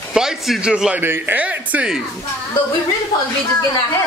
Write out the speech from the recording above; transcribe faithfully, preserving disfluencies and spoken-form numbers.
Spicy just like they auntie. Look, we really supposed to be just getting our hair.